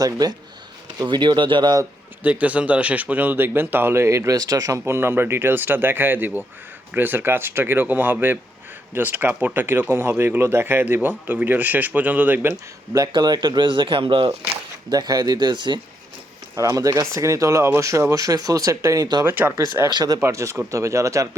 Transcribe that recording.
থাকবে। তো ভিডিওটা যারা দেখতেছেন তারা শেষ পর্যন্ত দেখবেন, তাহলে এই ড্রেসটা সম্পূর্ণ আমরা ডিটেলসটা দেখায় দিব। ড্রেসের কাজটা কীরকম হবে, জাস্ট কাপড়টা কীরকম হবে, এগুলো দেখায় দিব। তো ভিডিওটা শেষ পর্যন্ত দেখবেন। ব্ল্যাক কালার একটা ড্রেস দেখে আমরা দেখায় দিতেছি। আর আমাদের কাছ থেকে নিতে হলে অবশ্যই অবশ্যই ফুল সেটটাই নিতে হবে, 4 পিস একসাথে পারচেস করতে হবে। যারা 4 পিস।